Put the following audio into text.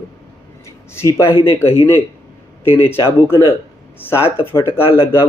સિપાહીને કહીને તેને ચાબુકના 7 ફટકા લગાવ.